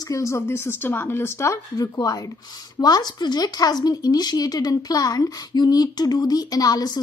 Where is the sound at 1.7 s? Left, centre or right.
Left.